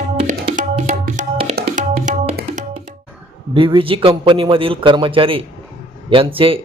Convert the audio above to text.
BVG कंपनीमधील कर्मचारी यांचे.